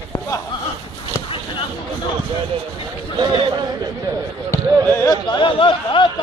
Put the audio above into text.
اطلع يلا اطلع.